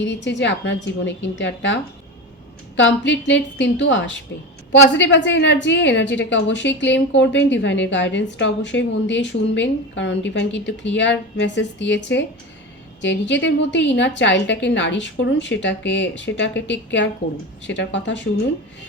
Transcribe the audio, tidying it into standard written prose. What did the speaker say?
দিচ্ছে যে আপনার জীবনে কিন্তু একটা কমপ্লিটনেস কিন্তু আসবে। পজিটিভ আছে এনার্জিটাকে অবশ্যই ক্লেম করবেন, ডিভাইনের গাইডেন্সটা অবশ্যই মন দিয়ে শুনবেন, কারণ ডিভাইন কিন্তু ক্লিয়ার মেসেজ দিয়েছে যে নিজেদের মধ্যে ইনার চাইল্ডটাকে নারিশ করুন, সেটাকে টেক কেয়ার করুন, সেটার কথা শুনুন।